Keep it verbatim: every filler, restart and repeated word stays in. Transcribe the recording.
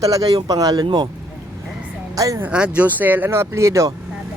Talaga yung pangalan mo? Ay, ah, Josel. Ano apelyido?